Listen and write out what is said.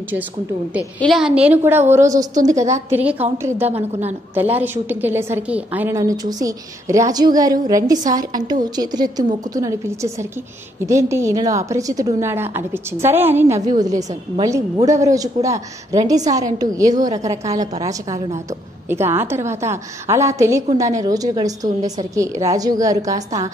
చేసుకుంటూ ఉంటే ఇలా నేను కూడా ఓ రోజు వస్తుంది కదా తిరిగి కౌంటర్ ఇద్దాం అనుకున్నాను. తెల్లారి షూటింగ్కి వెళ్ళేసరికి ఆయన నన్ను చూసి రాజీవ్ గారు రండి సార్ అంటూ చేతులెత్తి మొక్కుతూ నన్ను పిలిచేసరికి ఇదేంటి ఈయనలో అపరిచితుడు ఉన్నాడా అనిపించింది. సరే అని నవ్వి వదిలేశాను. మళ్ళీ మూడవ రోజు కూడా రండి సార్ అంటూ ఏదో రకరకాల పరాచకాలు నాతో. ఇక ఆ తర్వాత అలా తెలియకుండానే రోజులు గడుస్తూ ఉండేసరికి రాజీవ్ గారు కాస్త